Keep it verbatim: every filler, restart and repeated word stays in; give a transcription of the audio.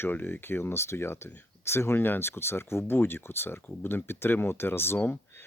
Який настоятель, Цегольнянську церкву, будь-яку церкву будемо підтримувати разом.